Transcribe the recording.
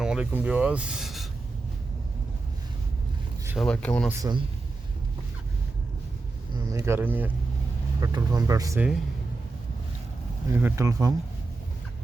আসসালামু আলাইকুম ভিউয়ার্স, সবাই কেমন আছেন? আমি গাড়ি নিয়ে পেট্রোল পাম্পে আসছি। এই পেট্রোল পাম্প।